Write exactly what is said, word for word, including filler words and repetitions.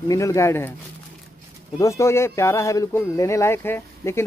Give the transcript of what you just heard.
Manual guide है। तो दोस्तों ये प्यारा है, बिल्कुल लेने लायक है, लेकिन।